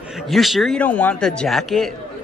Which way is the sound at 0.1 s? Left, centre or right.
Centre.